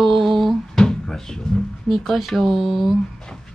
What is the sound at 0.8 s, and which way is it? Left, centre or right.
Drawer open or close, centre.